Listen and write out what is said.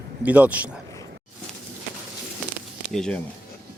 Widoczne. Jedziemy.